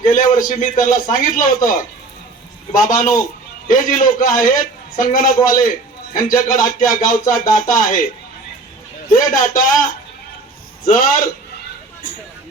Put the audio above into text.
गेल्या वर्षी मी त्यांना सांगितलं होतं की बाबानो, हे जी लोक आहेत संगणकवाले, यांच्याकडे अख्ख्या गावचा डाटा आहे. ते डाटा जर